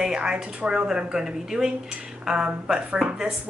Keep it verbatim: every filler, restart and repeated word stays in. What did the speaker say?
Eye tutorial that I'm going to be doing. Um, but for this